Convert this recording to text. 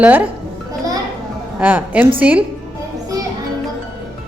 Colour. हां, एमसील.